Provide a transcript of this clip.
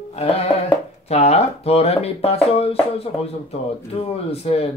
자, 도레미파솔 솔솔 거기서부터 둘, 셋.